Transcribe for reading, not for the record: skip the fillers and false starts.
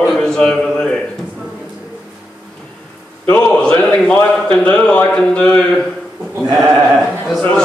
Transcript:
Is over there. Doors, anything Michael can do, I can do. Nah. As